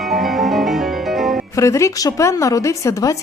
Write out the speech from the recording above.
Фредерік Шопен народився.